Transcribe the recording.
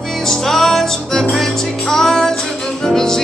Stars with their fancy cars and the limousines.